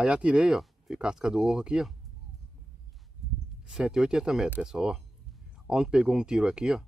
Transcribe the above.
Aí atirei, ó, casca do ovo aqui, ó. 180 metros, pessoal, ó. Onde pegou um tiro aqui, ó.